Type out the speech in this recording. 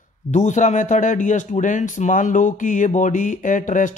दूसरा मेथड है dear students, मान लो कि ये body at rest.